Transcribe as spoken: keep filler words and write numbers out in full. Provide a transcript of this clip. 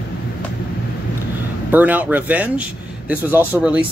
Burnout Revenge. This was also released.